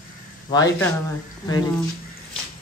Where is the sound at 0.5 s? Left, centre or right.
Centre.